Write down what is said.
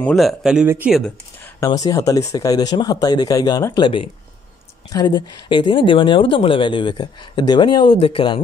මුල වැලියු එක කීයද? 941.72 ගාණක් ලැබෙයි. හරිද? ඒ තියෙන දෙවැනි අවුරුද්ද මුල වැලියු එක. දෙවැනි අවුරුද්ද කරන්නේ.